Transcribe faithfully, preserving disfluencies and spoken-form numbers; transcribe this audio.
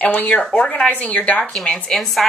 And when you're organizing your documents inside